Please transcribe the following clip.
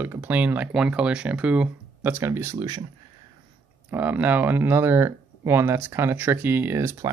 Like a plain, like one color shampoo, that's going to be a solution. Now another one that's kind of tricky is